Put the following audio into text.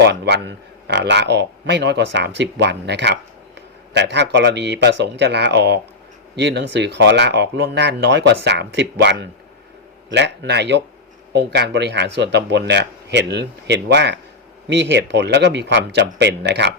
ก่อนวันลาออกไม่น้อยกว่า 30 วันนะครับ แต่ถ้ากรณีประสงค์จะลาออก ยื่นหนังสือขอลาออกล่วงหน้าน้อยกว่า 30 วัน และนายกองค์การบริหารส่วนตำบลเนี่ยเห็นว่า มีเหตุผลแล้วก็มีความจำเป็นนะครับ